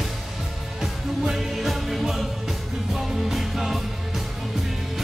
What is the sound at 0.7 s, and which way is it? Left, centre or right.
Music, centre.